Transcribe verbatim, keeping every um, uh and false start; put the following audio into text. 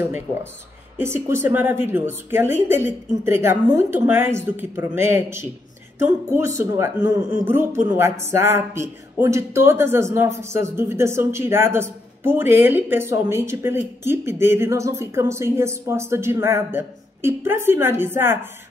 Negócio. Esse curso é maravilhoso, porque além dele entregar muito mais do que promete, tem um curso, no, num, um grupo no WhatsApp, onde todas as nossas dúvidas são tiradas por ele pessoalmente, pela equipe dele, nós não ficamos sem resposta de nada. E para finalizar,